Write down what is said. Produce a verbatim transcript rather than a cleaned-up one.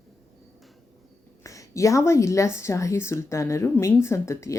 ಯಾವ ಇಲ್ಯಾಸ್ ಶಾಹಿ ಸುಲ್ತಾನರು ಮಿಂಗ್ ಸಂತತಿಯ?